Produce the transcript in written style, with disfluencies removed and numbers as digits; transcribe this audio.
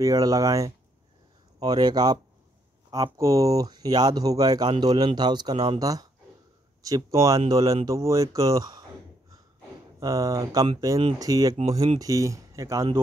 पेड़ लगाएं। और एक आपको याद होगा एक आंदोलन था, उसका नाम था चिपको आंदोलन। तो वो एक कंपेन थी, एक मुहिम थी, एक आंदोलन।